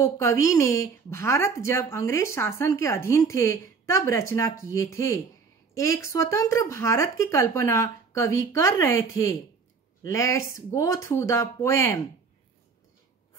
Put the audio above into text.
कवि ने भारत जब अंग्रेज शासन के अधीन थे तब रचना किए थे। एक स्वतंत्र भारत की कल्पना कवि कर रहे थे। Let's go through the poem.